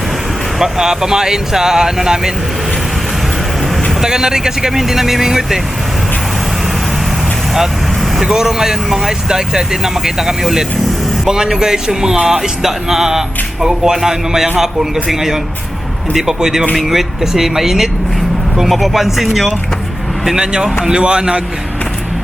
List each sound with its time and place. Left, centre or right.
0.6 s speech: centre
4.0 s speech: centre
8.2 s speech: centre
20.2 s speech: centre